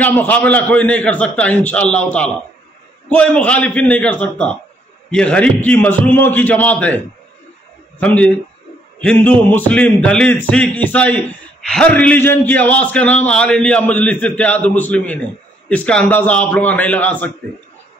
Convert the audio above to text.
का मुकाबला कोई नहीं कर सकता इंशाअल्लाह ताला, कोई मुखालिफिन नहीं कर सकता। ये गरीब की मजलूमों की जमात है, समझे। हिंदू, मुस्लिम, दलित, सिख, ईसाई, हर रिलीजन की आवाज़ का नाम ऑल इंडिया मजलिस इत्तेहादुल मुस्लिमीन है। इसका अंदाज़ा आप लोग नहीं लगा सकते।